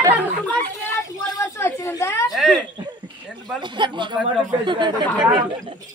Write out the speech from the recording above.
ஒரு வருஷம் வச்சிருந்தேன்.